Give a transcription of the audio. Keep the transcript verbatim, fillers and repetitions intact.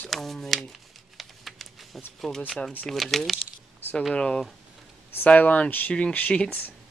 Only, let's pull this out and see what it is. So little Cylon shooting sheets.